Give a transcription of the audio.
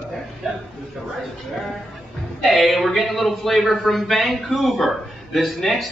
Hey, we're getting a little flavor from Vancouver. This next